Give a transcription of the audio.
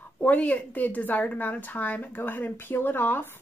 or the desired amount of time, go ahead and peel it off.